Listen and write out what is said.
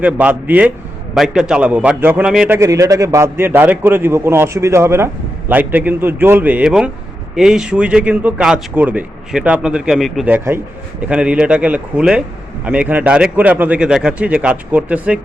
বাদ দিয়ে বাইকটা চালাবো। বাট যখন আমি এটাকে রিলেটাকে বাদ দিয়ে ডাইরেক্ট করে দিব, কোনো অসুবিধা হবে না, লাইটটা কিন্তু জ্বলবে এবং এই সুইচে কিন্তু কাজ করবে। সেটা আপনাদেরকে আমি একটু দেখাই। এখানে রিলেটাকে খুলে আমি এখানে ডাইরেক্ট করে আপনাদেরকে দেখাচ্ছি যে কাজ করতেছে।